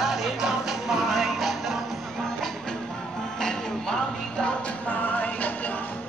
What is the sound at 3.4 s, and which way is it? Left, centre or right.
Music, centre.